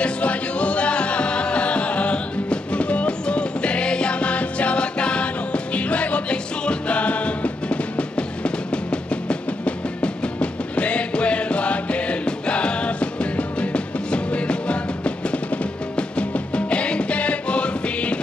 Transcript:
Su ayuda. Te llaman chabacano y luego te insultan. Recuerdo aquel lugar en que por fin.